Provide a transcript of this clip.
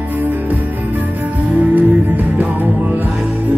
If you don't like the